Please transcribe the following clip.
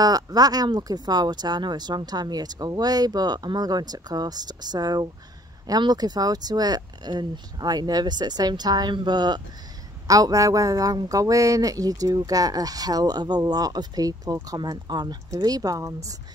That I am looking forward to. I know it's the wrong time of year to go away, but I'm only going to the coast, so I am looking forward to it and like nervous at the same time. But out there where I'm going, you do get a hell of a lot of people comment on the reborns.